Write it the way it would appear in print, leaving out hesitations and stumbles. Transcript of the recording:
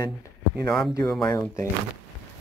You know, I'm doing my own thing.